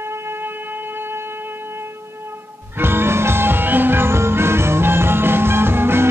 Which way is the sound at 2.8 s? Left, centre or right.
Right.